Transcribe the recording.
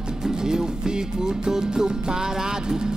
Eu fico todo parado.